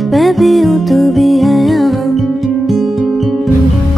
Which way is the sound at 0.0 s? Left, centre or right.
Centre.